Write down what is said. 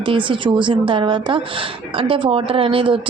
తీసి చూసిన తర్వాత అంటే వాటర్ అనేది వచ్చి.